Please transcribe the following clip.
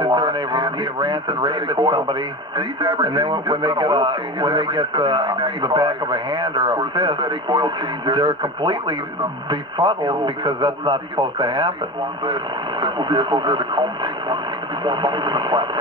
Sit there and they rant and rave at somebody, and then when they get the back of a hand or a fist, they're completely befuddled because that's not supposed to happen. Several vehicles had to call.